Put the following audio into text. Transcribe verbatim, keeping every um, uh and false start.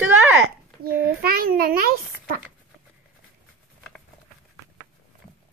To that. You find a nice spot.